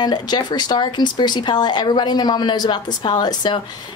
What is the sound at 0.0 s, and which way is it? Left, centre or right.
Speech, left.